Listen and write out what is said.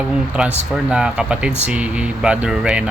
Bagong transfer na kapatid si Brother Rena.